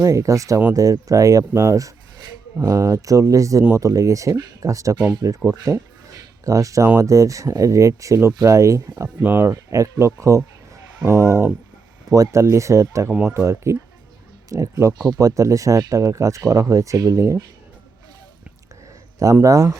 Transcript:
এই কাজটা আমাদের প্রায় আপনার 40 দিন মতো লেগেছে কাজটা কমপ্লিট করতে। কাজটা আমাদের রেট ছিল প্রায় আপনার 1,45,000 টাকা মতো আর কি। 1,45,000 টাকার কাজ করা হয়েছে বিল্ডিংয়ে। তা আমরা